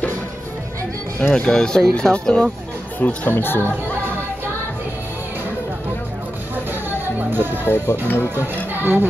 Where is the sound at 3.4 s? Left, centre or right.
Left.